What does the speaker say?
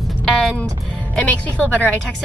And it makes me feel better. I texted